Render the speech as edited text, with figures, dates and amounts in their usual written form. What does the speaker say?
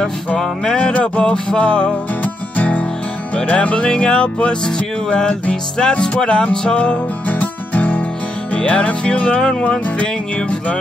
A formidable foe. But Ambling help us too, at least that's what I'm told. Yeah, and if you learn one thing, you've learned.